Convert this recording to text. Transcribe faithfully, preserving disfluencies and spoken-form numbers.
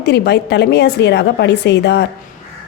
சாவித்திரிபாய் தலைமையாசிரியராக பணி செய்தார்.